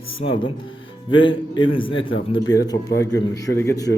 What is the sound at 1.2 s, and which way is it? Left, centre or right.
A man's voice, left.